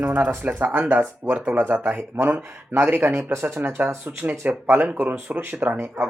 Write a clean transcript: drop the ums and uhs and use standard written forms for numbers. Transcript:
होणार असल्याचा अंदाज वर्तवला जात आहे. म्हणून नागरिकांनी प्रशासनाच्या सूचनेचे पालन करून सुरक्षित राहणे.